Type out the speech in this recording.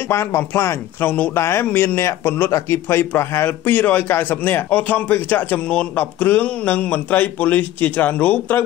បានបំផ្លាញក្នុងនោះដែរមានអ្នកពន្លត់អគ្គិភ័យប្រហែល290នាក់ ឧទ្ធម្ភាគចក្រចំនួន10គ្រឿងនិងមន្ត្រីប៉ូលីសជាច្រើនរូបត្រូវ។